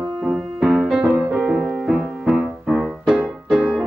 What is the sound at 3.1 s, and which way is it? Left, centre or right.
Music, centre.